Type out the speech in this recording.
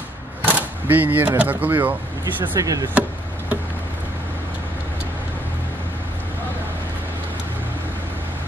Beyin yerine takılıyor. İki şase gelir.